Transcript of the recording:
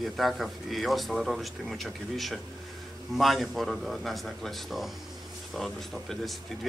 Je takav i ostale rodište imaju čak i više, manje poroda od nas, dakle 100 do 150 i